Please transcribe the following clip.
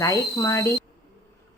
Like ಮಾಡಿ.